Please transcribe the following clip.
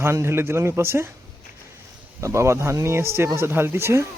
ধান ঢেলে দিলাম এপাশে, বাবা ধান নিয়ে এসছে, এপাশে ঢাল দিচ্ছে।